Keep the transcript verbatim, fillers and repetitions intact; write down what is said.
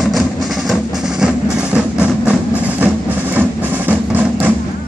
(no speech)